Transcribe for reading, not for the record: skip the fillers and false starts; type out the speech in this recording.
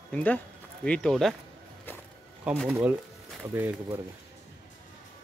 இந்த வீட்டோட compound wall அப்படியே இருக்குது பாருங்கள்.